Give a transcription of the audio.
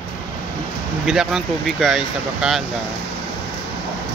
Bili ako ng tubig guys sa Bakala.